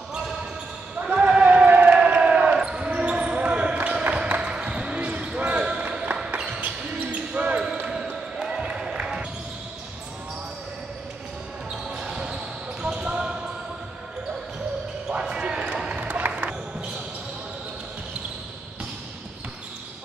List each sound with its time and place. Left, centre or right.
1.1 s basketball bounce: right
1.4 s a sound: right
2.0 s crowd: right
2.5 s basketball bounce: centre
7.9 s basketball bounce: centre
11.7 s basketball bounce: centre
15.0 s basketball bounce: centre
16.0 s basketball bounce: right